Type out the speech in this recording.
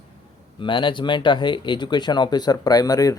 Management आहे, education officer primary.